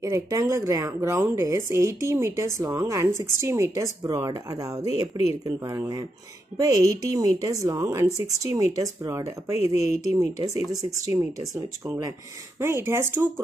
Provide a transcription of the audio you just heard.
A rectangular ground is 80 meters long and 60 meters broad. அதாவது எப்படி இருக்குன்னு பாருங்களேன். இப்போ 80 meters long and 60 meters broad. அப்போ இது 80 meters, இது 60 metersனு வச்சுக்கோங்களேன். It has two